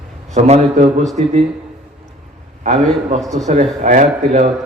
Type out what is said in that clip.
সম্মানিত উপস্থিতি, আমি মখতসরে আয়াত তিলাওয়াত।